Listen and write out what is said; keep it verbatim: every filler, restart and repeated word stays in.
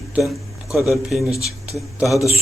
Sütten bu kadar peynir çıktı. Daha da